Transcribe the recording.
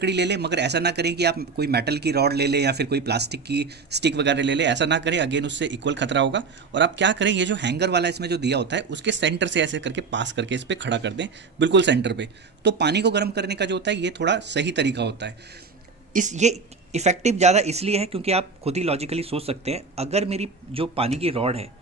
ले लें, मगर ऐसा ना करें कि आप कोई मेटल की रॉड ले लें या फिर कोई प्लास्टिक की स्टिक वगैरह ले लें, ऐसा ना करें, अगेन उससे इक्वल खतरा होगा। और आप क्या करें, ये जो हैंगर वाला इसमें जो दिया होता है उसके सेंटर से ऐसे करके पास करके इस पर खड़ा कर दें, बिल्कुल सेंटर पे। तो पानी को गर्म करने का जो होता है ये थोड़ा सही तरीका होता है। ये इफेक्टिव ज़्यादा इसलिए है क्योंकि आप खुद ही लॉजिकली सोच सकते हैं, अगर मेरी जो पानी की रॉड है।